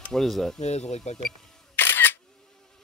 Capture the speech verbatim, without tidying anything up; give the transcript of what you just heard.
What is that? Yeah, there's a leak back there.